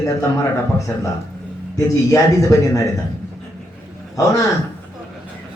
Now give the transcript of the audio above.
जिल्ह्यातला मराठा पक्षातला त्याची यादीच बनणार आहेत आम्ही. हो ना.